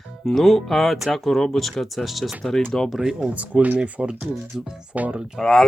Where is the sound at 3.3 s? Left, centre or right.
Right.